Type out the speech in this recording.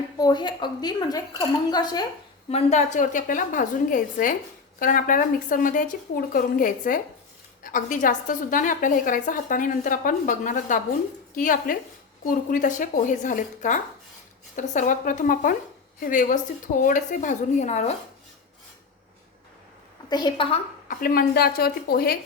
पोहे अगदी म्हणजे खमंग असे मंद आचेवरती आपल्याला भाजून घ्यायचं आहे, कारण आपल्याला मिक्सरमध्ये याची पूड करून घ्यायचं आहे. अगदी जास्तसुद्धा नाही आपल्याला हे करायचं. हाताने नंतर आपण बघणार दाबून की आपले कुरकुरीत असे पोहे झालेत का. तर सर्वात प्रथम आपण हे व्यवस्थित थोडेसे भाजून घेणार आहोत. आता हे पहा, आपले मंद आचेवरती पोहे.